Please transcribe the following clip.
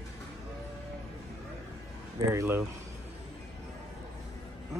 Very low.